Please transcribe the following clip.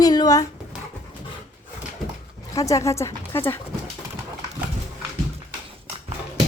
일로 와. 가자, 가자, 가자.